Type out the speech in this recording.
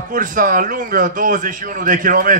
Cursa lungă, 21 de km.